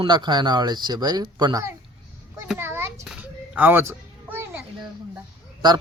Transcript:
हुंडा खायना वाळे छे बाई, पना। आवच। तार।